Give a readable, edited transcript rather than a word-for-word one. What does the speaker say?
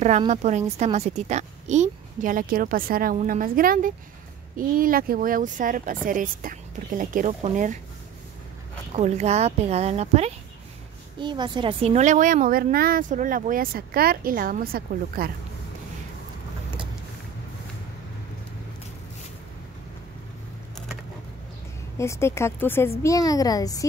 Rama por en esta macetita y ya la quiero pasar a una más grande, y la que voy a usar va a ser esta, porque la quiero poner colgada, pegada en la pared, y va a ser así. No le voy a mover nada, solo la voy a sacar y la vamos a colocar. Este cactus es bien agradecido.